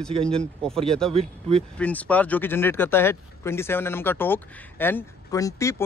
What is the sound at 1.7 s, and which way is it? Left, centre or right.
Speech, centre.